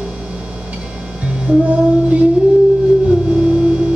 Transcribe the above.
Around you.